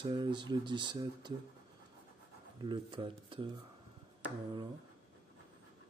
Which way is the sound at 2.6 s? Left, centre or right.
Centre.